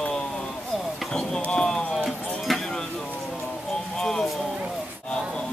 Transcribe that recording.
ཨོཾ་ཨཱཿཧཱུྃ། ཨོཾ་བྱུ་རུ་སྭཱ་ཧཱ། ཨོཾ་ཨཱཿཧཱུྃ།